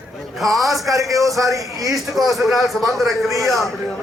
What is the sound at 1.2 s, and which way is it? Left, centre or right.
A man's voice, centre.